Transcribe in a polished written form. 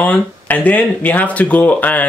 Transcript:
And then we have to go and